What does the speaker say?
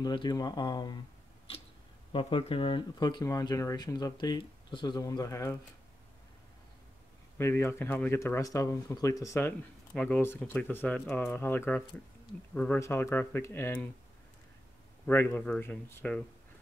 I'm gonna do my Pokemon Generations update. This is the ones I have. Maybe y'all can help me get the rest of them, complete the set. My goal is to complete the set, holographic, reverse holographic, and regular version. So.